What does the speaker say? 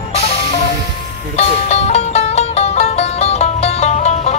आणि सिडको.